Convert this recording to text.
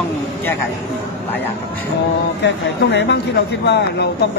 แก้ไขหลายอย่างครับ อ๋อแก้ไขตรงไหนบ้างที่เราคิดว่าเราต้อง